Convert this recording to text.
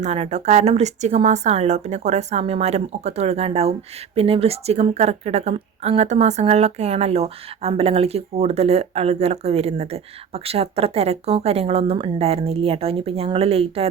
കേട്ടോ. കാരണം വൃശ്ചിക മാസമാണല്ലോ, പിന്നെ കുറേ സ്വാമിമാരും ഒക്കെ തൊഴുകാണ്ടാവും. പിന്നെ വൃശ്ചികം, കർക്കിടകം അങ്ങനത്തെ മാസങ്ങളിലൊക്കെയാണല്ലോ അമ്പലങ്ങളിലേക്ക് കൂടുതൽ ആളുകളൊക്കെ വരുന്നത്. പക്ഷെ അത്ര തിരക്കോ കാര്യങ്ങളൊന്നും ഉണ്ടായിരുന്നില്ല കേട്ടോ. ഇനിയിപ്പോൾ ഞങ്ങൾ ലേറ്റ്.